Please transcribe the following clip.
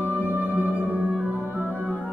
(no speech)